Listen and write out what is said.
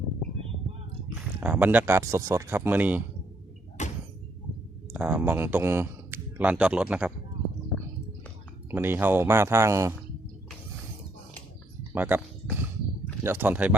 บรรยากาศสดๆครับมื้อนี้ หมองตรง ลานจอดรถนะครับ มื้อนี้เฮามาทาง มากับ ยะทอนไทย